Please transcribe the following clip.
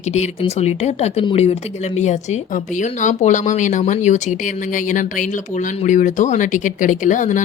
இருக்குன்னு சொல்லிட்டு டக்குன்னு முடிவெடுத்து கிளம்பியாச்சு. அப்பயும் நான் போகலாமா வேணாமான்னு யோசிச்சுக்கிட்டே இருந்தேங்க. ஏன்னா ட்ரெயினில் போகலான்னு முடிவெடுத்தோம். ஆனால் டிக்கெட் கிடைக்கல. அதனால.